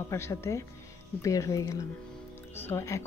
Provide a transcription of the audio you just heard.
পাপার সাথে বের হয়ে গেলাম। সো এখন।